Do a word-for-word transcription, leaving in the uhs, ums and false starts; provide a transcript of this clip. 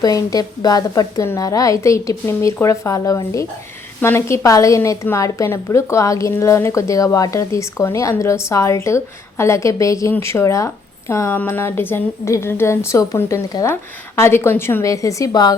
ఉంటే బాధపడుతున్నారా? అయితే ఈ టిప్ని మీరు కూడా ఫాలో అవ్వండి. మనకి పాల గిన్నె అయితే మాడిపోయినప్పుడు ఆ గిన్నెలోనే కొద్దిగా వాటర్ తీసుకొని అందులో సాల్ట్, అలాగే బేకింగ్ సోడా, మన design detergent soap ఉంటుంది కదా, అది కొంచెం వేసేసి బాగా.